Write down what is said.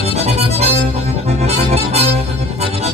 (no speech)